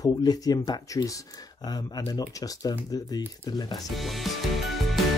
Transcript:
lithium batteries, and they're not just the lead acid ones.